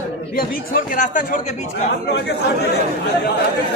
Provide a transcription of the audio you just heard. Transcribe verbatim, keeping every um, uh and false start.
भैया बीच छोड़ के, रास्ता छोड़ के बीच का।